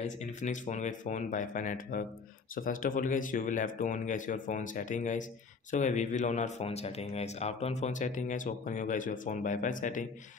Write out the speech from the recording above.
Guys, Infinix phone guys, phone Wi-Fi network. So first of all guys, you will have to on guys your phone setting guys. So guys, we will on our phone setting guys. After on phone setting guys, open your guys your phone Wi-Fi setting.